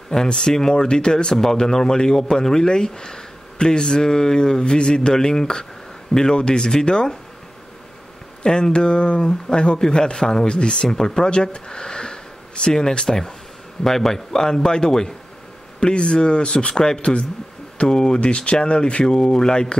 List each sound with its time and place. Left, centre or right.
0.1 s speech: centre
1.3 s speech: centre
8.7 s a man's voice: left
17.0 s speech: left
17.8 s speech: left
18.2 s speech: left